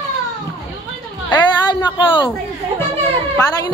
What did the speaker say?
Eh, ano ko? Parang.